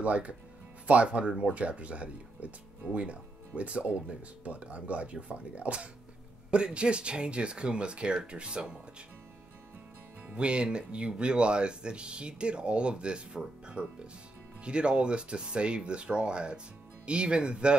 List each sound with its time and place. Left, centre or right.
0.0 s speech: right
10.3 s speech: right